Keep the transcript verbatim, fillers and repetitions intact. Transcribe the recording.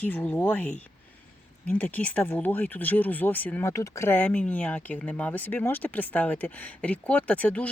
Вологий. Він такий став вологий, тут жиру зовсім нема, тут кремів ніяких нема. Ви собі можете представити? Рікотта — це дуже.